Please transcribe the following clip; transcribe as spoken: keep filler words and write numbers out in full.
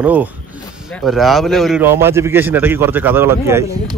ഓ, രാവിലെ ഒരു രോമാഞ്ചിഫിക്കേഷൻ, ഇടയ്ക്ക് കുറച്ച് കഥകളൊക്കെ ആയി.